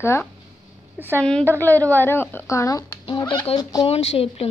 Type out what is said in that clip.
സെൻറ്ററിലൊരു വര കാണാം, ഇങ്ങോട്ടേക്ക് ഒരു കോൺ ഷേപ്പിൽ.